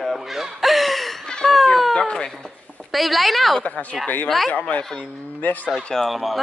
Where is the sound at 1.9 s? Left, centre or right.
Centre.